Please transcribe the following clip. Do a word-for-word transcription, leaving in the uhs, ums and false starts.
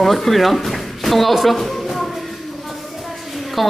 Komm, ich guck ihn an. Komm raus, da. Komm.